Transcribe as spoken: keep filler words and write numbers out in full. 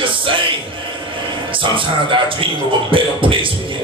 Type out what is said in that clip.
The same. Sometimes I dream of a better place for you.